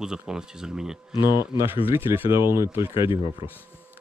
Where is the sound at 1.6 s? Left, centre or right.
Right.